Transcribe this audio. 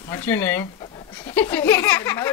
What's your name?